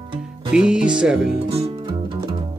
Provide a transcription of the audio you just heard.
B7.